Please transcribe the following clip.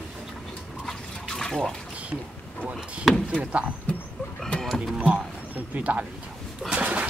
我天，我天，这个大的，我的妈呀，这是最大的一条。